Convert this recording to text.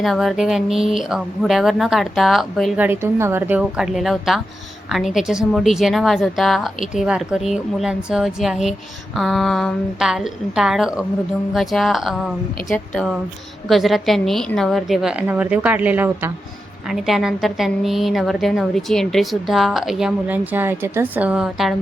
नवरदेव यांनी घोड्यावर न काढता बैलगाडीतून नवरदेव काढलेला होता आणि त्याच्यासमोर डीजे न वाजवता इथे वारकरी मुलांचं जे आहे टाळ मृदुंगाच्या याच्यात गजरात त्यांनी नवरदेव काढलेला होता. आणि त्यानंतर त्यांनी नवरदेव नवरीची एंट्रीसुद्धा या मुलांच्या ह्याच्यातच टाळ.